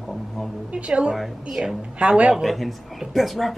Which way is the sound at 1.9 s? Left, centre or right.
Right.